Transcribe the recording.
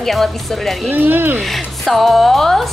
Yang lebih seru dari ini. So,